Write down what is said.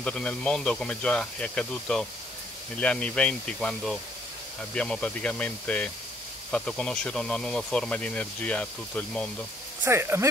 Nel mondo, come già è accaduto negli anni 20, quando abbiamo praticamente fatto conoscere una nuova forma di energia a tutto il mondo? Sai, a me